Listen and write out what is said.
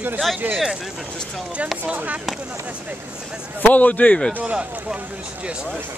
Down here. Jim's not happy going up this bit because of visibility. Follow David. I know that. What I'm going to suggest.